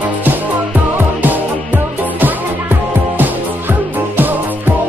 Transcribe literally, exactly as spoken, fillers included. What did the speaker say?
It's too far gone. My love is like a lion. It's hungry for its prey.